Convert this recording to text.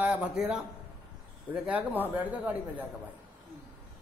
आया भतेरा, मुझे कहा कि वहाँ बैठ जा गाड़ी पे जाकर भाई।